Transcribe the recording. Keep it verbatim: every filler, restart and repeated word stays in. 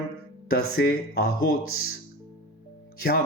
तसे आहोच. ह्या.